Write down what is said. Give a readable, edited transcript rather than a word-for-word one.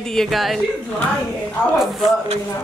You guys. She's lying. Out her butt right now.